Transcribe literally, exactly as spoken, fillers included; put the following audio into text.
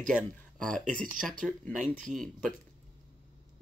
Again, uh, is it chapter nineteen? But.